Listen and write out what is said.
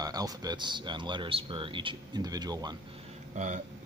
Alphabets and letters for each individual one.